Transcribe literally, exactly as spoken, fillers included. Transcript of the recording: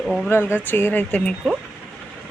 ఓవరాల్గా చీర అయితే మీకు.